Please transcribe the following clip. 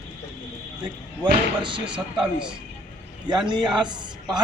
एक वय वर्षे 27 यांनी आज.